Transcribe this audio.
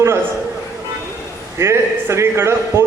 हे सगळीकडं.